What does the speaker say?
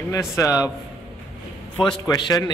Magnus, first question.